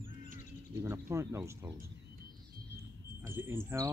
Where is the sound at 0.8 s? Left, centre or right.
Centre.